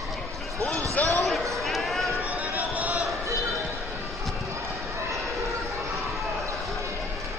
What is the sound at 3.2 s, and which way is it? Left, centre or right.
Basketball bounce, right.